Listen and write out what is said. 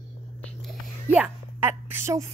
Yeah, so.